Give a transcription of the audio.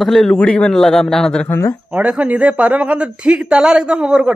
ᱠᱷᱟᱹᱞᱤ ᱞᱩᱜᱽᱲᱤ ᱜᱮ ᱢᱮᱱ ᱞᱟᱜᱟᱣ ᱢᱮᱱᱟᱜᱼᱟ ᱦᱟᱱᱟ ᱫᱷᱟᱨᱮ ᱠᱷᱚᱱ ᱫᱚ᱾ ᱚᱸᱰᱮ ᱠᱷᱚᱱ ᱧᱤᱫᱟᱹᱭ ᱯᱟᱨᱚᱢ ᱟᱠᱟᱱ ᱫᱚ ᱴᱷᱤᱠ ᱛᱟᱞᱟ ᱨᱮ ᱮᱠᱫᱚᱢ ᱦᱚᱵᱚᱨ ᱜᱚᱫ᱾